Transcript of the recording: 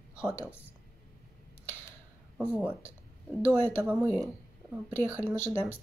Hotels. Вот. До этого мы приехали на ЖД.